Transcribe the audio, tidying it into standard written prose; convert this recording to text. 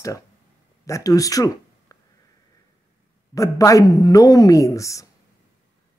That too is true. But by no means